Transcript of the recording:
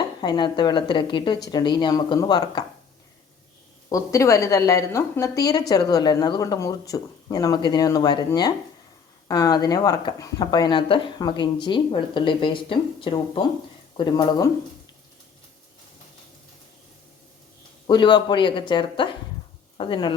അതിനകത്ത് വെള്ളത്തിലൊക്കെ ഇട്ട് വെച്ചിട്ടുണ്ട്. ഇനി നമുക്കൊന്ന് വറക്കാം. ഒത്തിരി വലുതല്ലായിരുന്നു, എന്നാൽ തീരെ ചെറുതുമല്ലായിരുന്നു, അതുകൊണ്ട് മുറിച്ചു. ഇനി നമുക്കിതിനെ ഒന്ന് വരഞ്ഞ് അതിനെ വറക്കാം. അപ്പോൾ അതിനകത്ത് നമുക്ക് ഇഞ്ചി വെളുത്തുള്ളി പേസ്റ്റും ഇച്ചിരി ഉപ്പും കുരുമുളകും ഉലുവാപ്പൊടിയൊക്കെ ചേർത്ത് അതിനുള്ള.